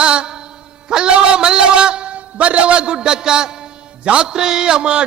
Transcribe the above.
ಕಲ್ಲವ ಮಲ್ಲವ ಬರವ ಗುಡ್ಡಕ್ಕ ಜಾತ್ರೆಯ.